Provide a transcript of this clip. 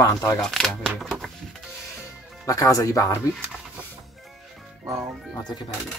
Ragazzi, quindi la casa di Barbie. Guardate che bello.